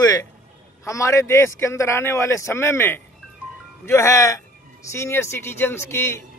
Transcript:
हमारे देश के अंदर आने वाले समय में जो है सीनियर सिटीजन्स की।